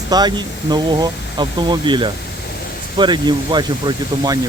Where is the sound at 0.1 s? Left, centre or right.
Centre.